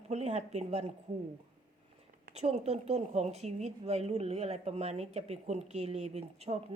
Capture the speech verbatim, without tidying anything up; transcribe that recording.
พฤหัสเป็นวันครู ช่วงต้นๆของชีวิตวัยรุ่นหรืออะไรประมาณนี้จะเป็นคนเกเรเป็นชอบ